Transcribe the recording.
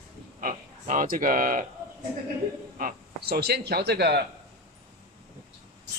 啊，然后这个啊，首先调这个。